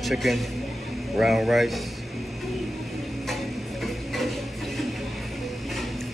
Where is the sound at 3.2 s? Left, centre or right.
Centre.